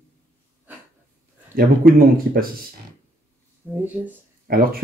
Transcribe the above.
Il y a beaucoup de monde qui passe ici. Oui, je sais. Alors tu